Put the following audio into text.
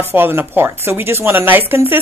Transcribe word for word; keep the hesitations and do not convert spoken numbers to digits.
Falling apart. So we just want a nice consistency.